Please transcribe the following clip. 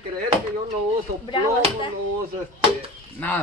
Creer que yo no uso plomo, no uso nada.